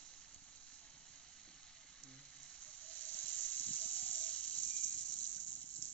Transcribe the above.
(no speech)